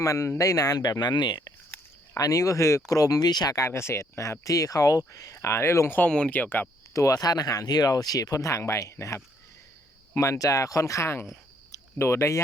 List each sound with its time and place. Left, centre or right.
0.0 s speech: left
0.8 s speech: left
2.1 s speech: left
3.5 s speech: left
6.0 s speech: centre
6.9 s speech: left